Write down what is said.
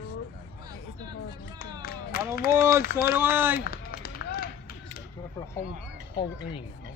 It is a horrible thing. 1-on-1, side away. So for a whole inning now.